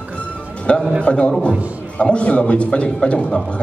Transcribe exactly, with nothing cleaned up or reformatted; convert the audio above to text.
Да? Поднял руку? А можешь сюда выйти? Пойдем, пойдем к нам.